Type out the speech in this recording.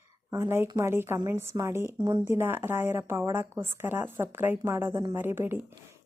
Like ಮಾಡಿ, comments ಮಾಡಿ. ಮುಂದಿನ ರಾಯರ ಪವಾಡಕ್ಕೋಸ್ಕರ ಸಬ್ಸ್ಕ್ರೈಬ್ ಮಾಡೋದನ್ನು ಮರಿಬೇಡಿ.